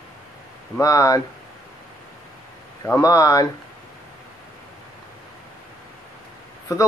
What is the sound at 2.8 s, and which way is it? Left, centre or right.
Speech, centre.